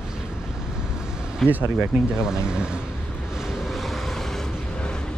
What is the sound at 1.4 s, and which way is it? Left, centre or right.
Speech, centre.